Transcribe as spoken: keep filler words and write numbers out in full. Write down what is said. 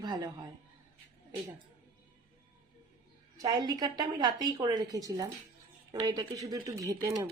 ভালো হয়। এই দেখ, চায়ের লিকারটা আমি রাতেই করে রেখেছিলাম, এবার এটাকে শুধু একটু ঘেটে নেব।